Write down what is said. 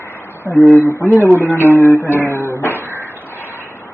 அது பள்ளியில் போட்டுருக்காங்க.